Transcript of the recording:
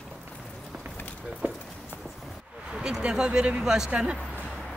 İlk defa böyle bir başkanı.